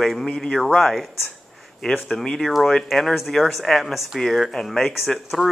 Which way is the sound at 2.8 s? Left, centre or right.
Centre.